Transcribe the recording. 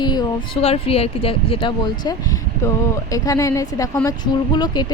Sugar free আর কি যেটা বলছে। তো এখানে এনেছে, দেখো আমার চুলগুলো কেটে।